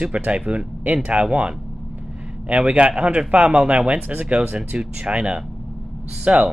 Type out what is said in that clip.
Super Typhoon in Taiwan. And we got 105 mile an hour winds as it goes into China. So,